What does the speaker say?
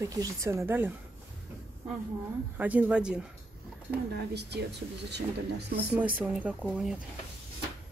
Такие же цены, да, Лен? Ага. Один в один. Ну да, везти отсюда зачем тогда? Смысл? Смысла никакого нет.